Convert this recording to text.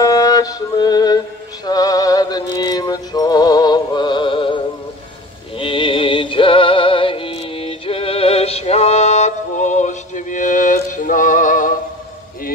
Jesteśmy przed Nim czołem. Idzie, idzie światłość wieczna.